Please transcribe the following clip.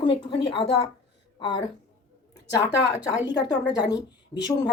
একটুখানি আদা আর চায়ের লিকার তো আমরা জানি ভীষণ।